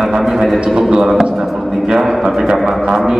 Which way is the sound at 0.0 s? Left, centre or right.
Centre.